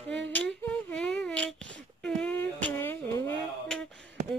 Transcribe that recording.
The other one's so loud.